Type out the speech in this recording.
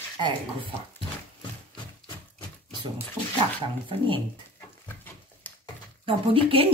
Ecco fatto. Mi sono sporcata, non fa niente. Dopodiché.